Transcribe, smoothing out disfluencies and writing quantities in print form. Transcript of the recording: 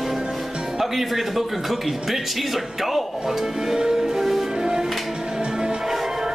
How can you forget the milk and cookies? Bitch, he's a god!